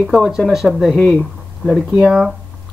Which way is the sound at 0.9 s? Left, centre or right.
Centre.